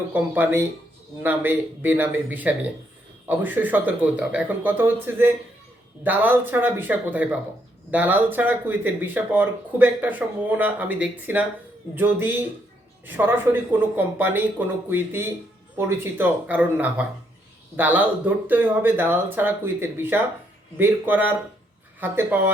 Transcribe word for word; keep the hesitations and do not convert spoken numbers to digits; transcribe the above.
Company নামে বেনামে visa নিয়ে অবশ্যই সতর্ক হতে হবে। এখন কথা হচ্ছে যে দালাল ছাড়া ভিসা কোথায় পাবো? দালাল ছাড়া কুয়েতের ভিসা পাওয়ার খুব একটা সম্ভাবনা আমি দেখছি না, যদি সরাসরি কোনো কোম্পানি, কোনো কুয়েতি পরিচিত কারণ না হয়। দালাল ধরতেই হবে। দালাল ছাড়া কুয়েতের ভিসা বের করার হাতে পাওয়া।